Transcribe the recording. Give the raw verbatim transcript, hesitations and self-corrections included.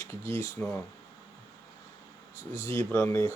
Дійсно зібраних.